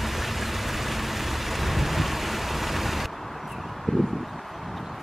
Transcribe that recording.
(no speech)